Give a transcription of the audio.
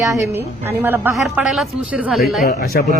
आहे मी आणि मला बाहेर पडायलाच उशीर झालेला आहे. अशा.